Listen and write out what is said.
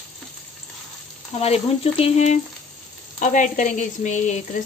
हमारे भुन चुके हैं। अब ऐड करेंगे इसमें ये क्रश।